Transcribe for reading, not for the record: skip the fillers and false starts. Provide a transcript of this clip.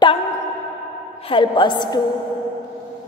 Tongue help us to.